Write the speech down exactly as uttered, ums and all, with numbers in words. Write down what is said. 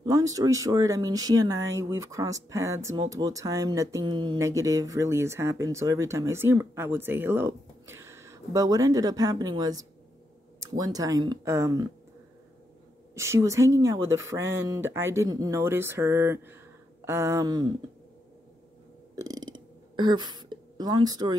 Long story short, I mean, she and I, we've crossed paths multiple times. Nothing negative really has happened. So every time I see her, I would say hello. But what ended up happening was one time, um, she was hanging out with a friend. I didn't notice her. Um, her, long story